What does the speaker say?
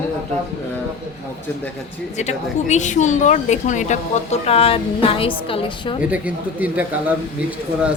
একটা মপচেন দেখাচ্ছি, যেটা খুবই সুন্দর। দেখুন এটা কতটা নাইস কালেকশন। এটা কিন্তু তিনটা কালার মিক্সড করা।